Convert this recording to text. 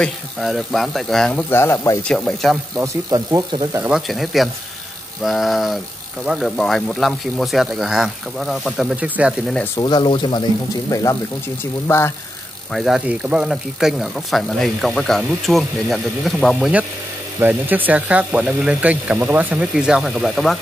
Và được bán tại cửa hàng mức giá là 7.700.000, bao ship toàn quốc cho tất cả các bác chuyển hết tiền. Và các bác được bảo hành 1 năm khi mua xe tại cửa hàng. Các bác quan tâm đến chiếc xe thì liên hệ số Zalo trên màn hình 0975 709 943. Ngoài ra thì các bác đăng ký kênh ở góc phải màn hình cộng với cả nút chuông để nhận được những cái thông báo mới nhất về những chiếc xe khác bọn em đưa lên kênh. Cảm ơn các bác xem hết video, hẹn gặp lại các bác.